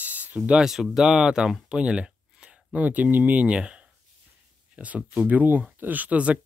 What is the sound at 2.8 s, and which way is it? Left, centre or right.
Speech, right.